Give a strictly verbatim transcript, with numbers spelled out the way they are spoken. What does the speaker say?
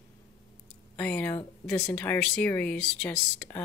I, you know, this entire series just. Uh,